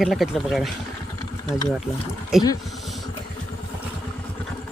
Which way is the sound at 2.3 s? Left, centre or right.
Centre.